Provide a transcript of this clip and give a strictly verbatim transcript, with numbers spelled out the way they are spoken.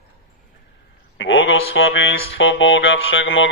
Błogosławieństwo Boga Wszechmogącego.